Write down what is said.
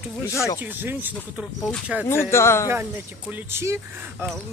Уважать их женщин, у которых получаются идеально эти куличи.